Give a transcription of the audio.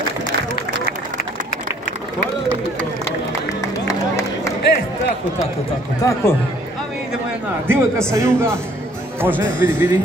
E, tako, tako, tako, tako. A mi idemo jedna divojka sa juga. Može, vidi, vidi.